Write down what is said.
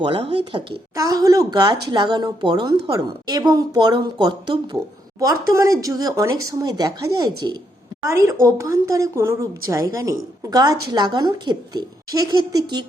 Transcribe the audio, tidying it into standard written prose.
বলা হয়ে থাকে তা হলো গাছ লাগানো পরম ধর্ম এবং পরম কর্তব্য। বর্তমানের যুগে অনেক সময় দেখা যায় যে বাড়ির অভ্যন্তরে কোনোরূপ জায়গা নেই গাছ লাগানোর ক্ষেত্রে। সেক্ষেত্রে কি